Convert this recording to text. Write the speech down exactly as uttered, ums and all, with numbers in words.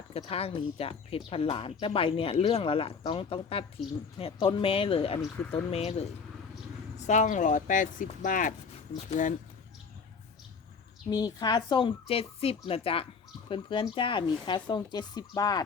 กระถางนี้จะเพชรพันล้าน แต่ใบเนี่ยเรื่องแล้วล่ะ ต้องต้องตัดทิ้งเนี่ยต้นแม่เลย อันนี้คือต้นแม่เลย ซ่องร้อยแปดสิบบาทเพื่อนๆมีค่าส่งเจ็ดสิบนะจ๊ะ เพื่อนๆจ้ามีค่าส่งเจ็ดสิบบาท